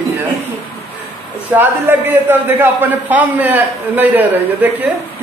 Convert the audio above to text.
शादी लग गई है तब देखा अपने फार्म में नहीं रह रही है। देखिए।